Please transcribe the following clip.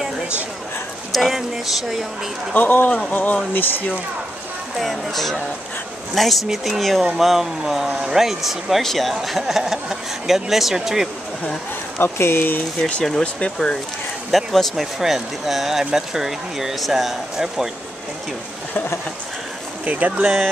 Dionisio. Dionisio yung lately. Oo, Nisyo. Dionisio. Kaya, nice meeting you, Ma'am Rides Barcia. God bless your trip. Okay, here's your newspaper. That was my friend. I met her here sa airport. Thank you. Okay, God bless.